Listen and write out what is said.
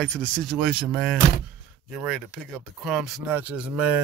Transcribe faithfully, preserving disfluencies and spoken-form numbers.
Back to the situation, man. Get ready to pick up the crumb snatchers, man.